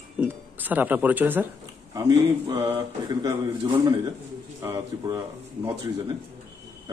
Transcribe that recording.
Sir, আপনার পরিচয় sir? আমি এখানকার regional manager, Tripura north রিজনে।